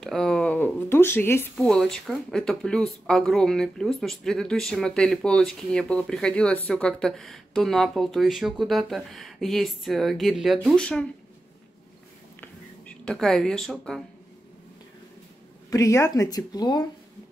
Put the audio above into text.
В душе есть полочка. Это плюс, огромный плюс, потому что в предыдущем отеле полочки не было. Приходилось все как-то то на пол, то еще куда-то. Есть гель для душа. Такая вешалка. Приятно, тепло.